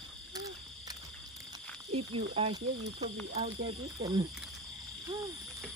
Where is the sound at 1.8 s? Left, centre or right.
Centre.